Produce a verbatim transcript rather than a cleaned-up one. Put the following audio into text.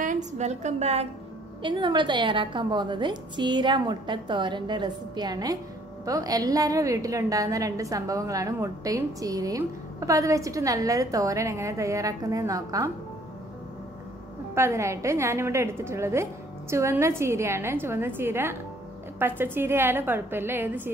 Friends, welcome back. ഇന്ന് നമ്മൾ തയ്യാറാക്കാൻ പോകുന്നത് ചീര മുട്ട തോരന്റെ റെസിപ്പിയാണ്. അപ്പോൾ എല്ലാവരുടെ വീട്ടിലുണ്ടാകുന്ന രണ്ട് സംഭവങ്ങളാണ് മുട്ടയും ചീരയും. അപ്പോൾ അത് വെച്ചിട്ട് നല്ലൊരു തോരൻ എങ്ങനെ തയ്യാറാക്കുന്നതെന്ന് നോക്കാം. അപ്പോൾ അതിനായിട്ട് ഞാനിവിടെ എടുത്തിട്ടുള്ളത് ചുവന്ന ചീരയാണ്. ചുവന്ന ചീര പച്ചച്ചീരയായാലും കുഴപ്പമില്ല, ഏത് ചീര.